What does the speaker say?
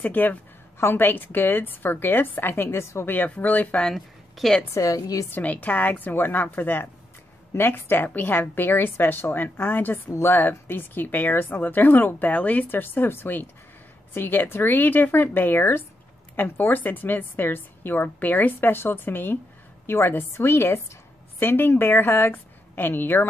To give home-baked goods for gifts, I think this will be a really fun kit to use to make tags and whatnot for that. Next up, we have Beary Special, and I just love these cute bears. I love their little bellies. They're so sweet. So you get 3 different bears and 4 sentiments. There's "You are very special to me," "You are the sweetest," "Sending bear hugs," and "You're